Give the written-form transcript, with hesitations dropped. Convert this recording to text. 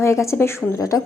হয়ে গেছে বেশ সুন্দর একটা।